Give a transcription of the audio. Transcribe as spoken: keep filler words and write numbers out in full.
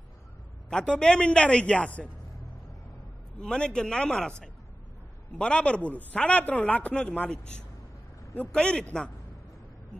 કાં તો બે મીંડા રહી ગયા હશે. મને કે ના મારા સાહેબ, બરાબર બોલું, સાડા ત્રણ લાખનો જ માલિક છે. કઈ રીતના?